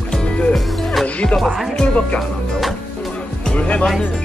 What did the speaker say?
근데 여기다가 3개월밖에 안 한다고? 올해만?